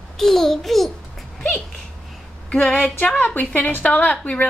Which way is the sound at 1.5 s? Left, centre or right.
Centre.